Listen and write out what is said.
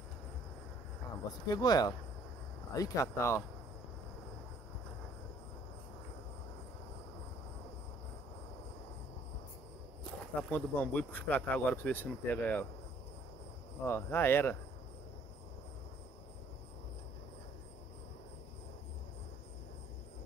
Ah, agora você pegou ela. Aí que ela tá, ó. Tá a ponta do bambu e puxa pra cá agora pra você ver se não pega ela. Ó, já era.